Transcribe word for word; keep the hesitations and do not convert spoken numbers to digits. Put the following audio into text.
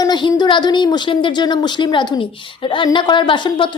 জন্য হিন্দু রাঁধুনি, মুসলিমদের জন্য মুসলিম রাঁধুনি, রান্না করার বাসনপত্র।